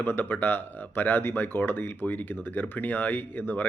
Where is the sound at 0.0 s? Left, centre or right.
Left.